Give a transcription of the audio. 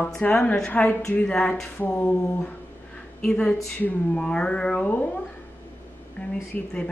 I'm gonna try to do that for either tomorrow. Let me see if they're